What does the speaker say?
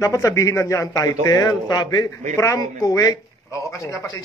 Dapat sabihin na niya ang title. Totoo. Sabi, from Kuwait. Oo, kasi nga pasensya.